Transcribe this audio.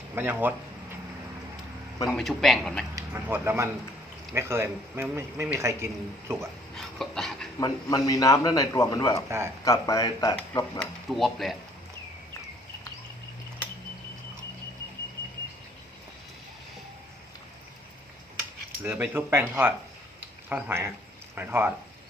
มันยังหด ต้องไปชุบแป้งก่อนไหม มันหดแล้วมันไม่เคยไม่มีใครกินสุกอ่ะ ก็ตา มันมีน้ำด้านในตัวมันด้วยอะ ใช่ กัดไปแตกแบบ จวบเลยอะ หรือไปชุบแป้งทอด ทอดหอยอะหอยทอด